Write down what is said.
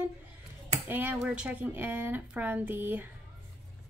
And we're checking in from the